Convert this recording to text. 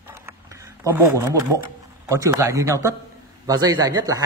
Combo của nó một bộ có chiều dài như nhau tất và dây dài nhất là.